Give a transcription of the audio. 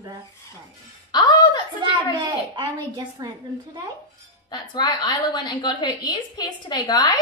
Birthday. Oh, that's such a good idea. I only just learnt them today. That's right, Isla went and got her ears pierced today, guys.